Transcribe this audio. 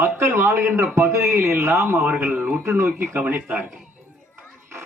மக்கள் வாழ்கின்ற பகுதியில் எல்லாம் அவர்கள் உற்று நோக்கி கவனித்தார்கள்.